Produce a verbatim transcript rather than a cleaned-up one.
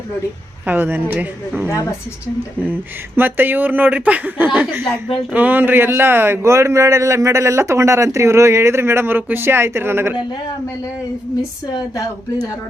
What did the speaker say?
ನೋಡಿ. ಹೌದನ್ರಿ. Lab assistant. ಹ್ಮ್ ಮತ್ತೆ ಇವ್ರು ನೋಡ್ರಿಪ್ಪ. Black belt. ಹ್ಞೂ ರೀ, ಎಲ್ಲ ಗೋಲ್ಡ್ ಮೆಡಲ್ ಎಲ್ಲ ಮೆಡಲ್ ಎಲ್ಲ ತಗೊಂಡಾರಂತ್ರಿ ಇವ್ರು. ಹೇಳಿದ್ರಿ ಮೇಡಮ್ ಅವರು, ಖುಷಿ ಆಯ್ತ್ರಿ ನನಗ್ರಿ. ಆಮೇಲೆ ಮಿಸ್ ಹುಬ್ಳಿ ಧಾರವಾಡ.